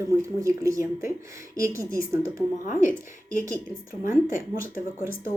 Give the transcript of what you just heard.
Мої клієнти, і які дійсно допомагають, і які інструменти можете використовувати.